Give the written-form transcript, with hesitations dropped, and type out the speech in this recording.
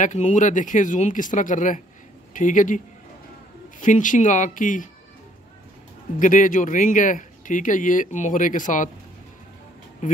नूर है, देखें जूम किस तरह कर रहा है, ठीक है जी। फिनिशिंग आँख की, ग्रे जो रिंग है, ठीक है, ये मोहरे के साथ।